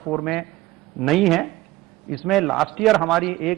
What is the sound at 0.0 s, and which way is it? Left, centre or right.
A man's voice, centre.